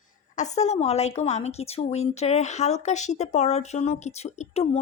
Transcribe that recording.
আসসালামু আলাইকুম। আমি কিছু উইন্টারের হালকা শীতে পরার জন্য কিছু একটু।